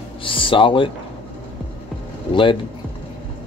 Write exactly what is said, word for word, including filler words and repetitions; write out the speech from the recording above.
Solid lead.